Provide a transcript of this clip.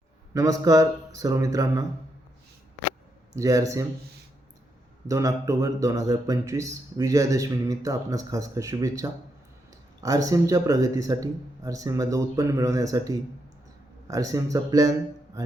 नमस्कार सर्व मित्रांना, जय RCM. 2 October 2025 विजयादशमीनिमित्त आपणास खास खास शुभेच्छा. RCMच्या प्रगतीसाठी, RCMमधलं उत्पन्न मिळवण्यासाठी RCMचा प्लॅन.